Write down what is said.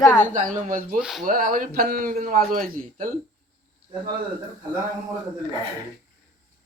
चांगलं मजबूत वर आवाज फन वाजवायची. चल. त्यात मला जर खाल्ला नाही म्हणून मला कसं वाटतं.